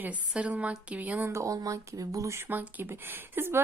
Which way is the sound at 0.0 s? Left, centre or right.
Centre.